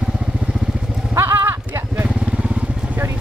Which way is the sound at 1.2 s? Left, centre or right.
Right.